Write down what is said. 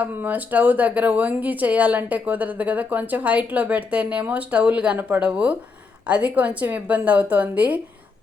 Stove దగ్గర వంగి చేయాలంటే కుదరదు కదా, కొంచెం హైట్లో పెడితేనేమో స్టవ్లు కనపడవు, అది కొంచెం ఇబ్బంది అవుతుంది.